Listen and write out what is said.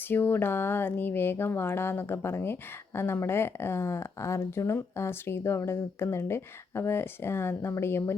യൂടാ, നീ വേഗം വാടാ എന്നൊക്കെ പറഞ്ഞ് നമ്മുടെ അർജുനും ശ്രീതു അവിടെ നിൽക്കുന്നുണ്ട്. അപ്പോൾ നമ്മുടെ യമുന.